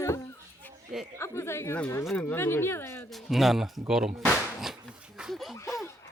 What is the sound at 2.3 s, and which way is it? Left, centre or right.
Speech, left.